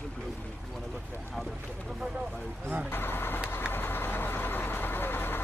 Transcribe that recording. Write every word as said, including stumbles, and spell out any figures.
If you want to look at how they get.